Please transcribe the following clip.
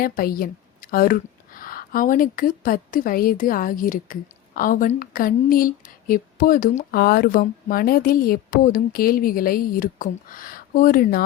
பையன் அருண். அவனுக்கு 10 வயது ஆகியிருக்கு. அவன் கண்ணில் எப்போதும் ஆர்வம், மனதில் எப்போதும் கேள்விகளை இருக்கும். ஒரு.